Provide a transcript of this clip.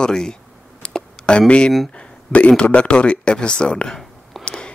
I mean the introductory episode.